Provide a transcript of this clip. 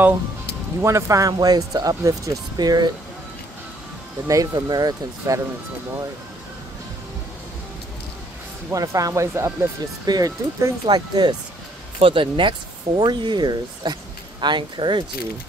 You want to find ways to uplift your spirit? The Native Americans Veterans Memorial. You want to find ways to uplift your spirit? Do things like this. For the next 4 years, I encourage you.